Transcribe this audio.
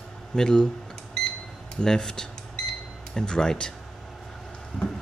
Middle, left, and right.